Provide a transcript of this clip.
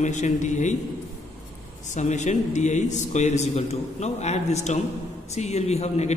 Summation di square is equal to, now add this term. See here we have negative.